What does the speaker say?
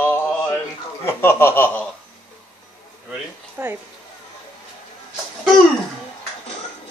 You ready? Babe. Boom!